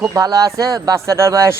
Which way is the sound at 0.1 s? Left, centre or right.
Right.